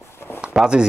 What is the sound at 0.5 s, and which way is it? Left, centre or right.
Speech, centre.